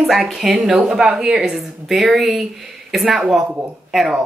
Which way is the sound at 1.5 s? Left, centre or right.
Centre.